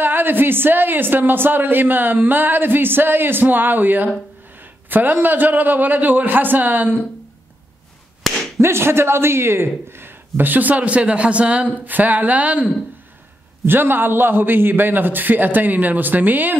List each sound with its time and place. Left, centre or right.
0.0 s a man's voice: right
8.2 s whip: centre
8.5 s speech: right
11.8 s a man's voice: right
13.7 s a man's voice: right